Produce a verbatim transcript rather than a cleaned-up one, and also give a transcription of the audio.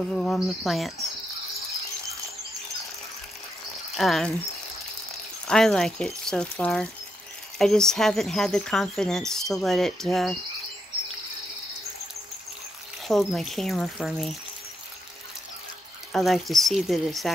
Overwhelm the plants. Um, I like it so far. I just haven't had the confidence to let it uh, hold my camera for me. I like to see that it's